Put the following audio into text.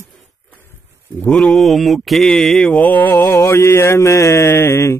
ગુરુ મુખી હોય એને.